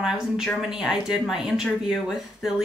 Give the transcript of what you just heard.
When I was in Germany, I did my interview with the